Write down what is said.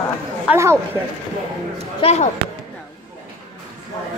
I'll help you. Shall I help you? No.